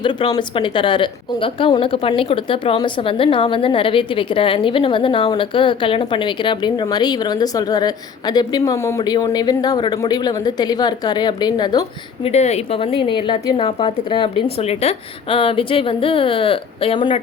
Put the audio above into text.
இவர் ப்ராமிஸ் பண்ணி தராரு. உங்கள் அக்கா உனக்கு பண்ணி கொடுத்த ப்ராமிஸை வந்து நான் வந்து நிறைவேற்றி வைக்கிறேன், நிவினை வந்து நான் உனக்கு கல்யாணம் பண்ணி வைக்கிறேன் அப்படின்ற மாதிரி இவர் வந்து சொல்கிறாரு. அது எப்படி மாமா முடியும், நிவின் தான் அவரோட முடிவில் வந்து தெளிவாக இருக்காரு அப்படின்னதும், விடு இப்போ வந்து என்னை எல்லாத்தையும் நான் பார்த்துக்கிறேன் அப்படின்னு சொல்லிட்டு விஜய் வந்து யமுனா.